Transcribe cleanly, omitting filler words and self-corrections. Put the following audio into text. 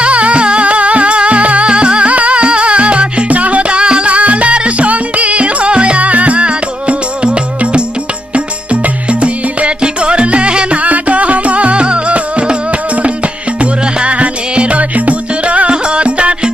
শাহজালালের সঙ্গী হইয়া গো সিলেটি করলে না গমন, বুরহানের পুত্র হত্যার।